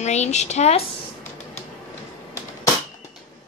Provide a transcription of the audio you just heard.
Range test.